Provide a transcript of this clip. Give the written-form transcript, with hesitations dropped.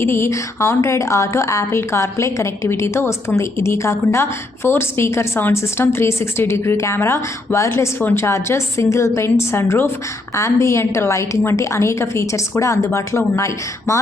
ఇది Android auto, Apple CarPlay కనెక్టివిటీతో వస్తుంది. ఇది కాకుండా 4 speaker sound system, 360 degree camera, wireless phone chargers, single pane sunroof, ambient lighting వంటి అనేక ఫీచర్స్ కూడా అందుబాటులో ఉన్నాయి.